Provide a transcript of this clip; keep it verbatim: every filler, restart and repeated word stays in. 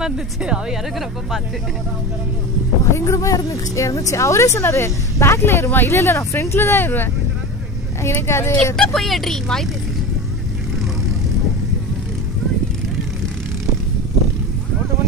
இருந்துச்சு அவ இறங்குறப்ப பார்த்து. பயங்கரமா இருந்துச்சு இறந்துச்சு. அவரே சொன்னாரு பேக்ல ஏறுமா, இல்ல இல்ல நான் ஃப்ரண்ட்ல தான் ஏறுவேன். எனக்கு அது கிட்ட போய் அட்ரி வாய் பேசு.